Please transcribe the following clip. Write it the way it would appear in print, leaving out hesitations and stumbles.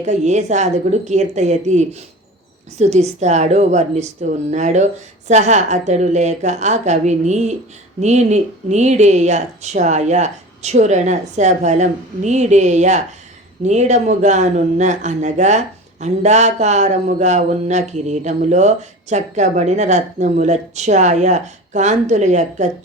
ఏ సాధకుడు కీర్తయతి స్తుతిస్తాడో, వర్ణిస్తూ ఉన్నాడో, సహ అతడు లేక ఆ కవి నీడేయ ఛాయ ఛురణ సబలం నీడేయ నీడముగానున్న అనగా అండాకారముగా ఉన్న కిరీటములో చెక్కబడిన రత్నముల ఛాయ కాంతుల యొక్క.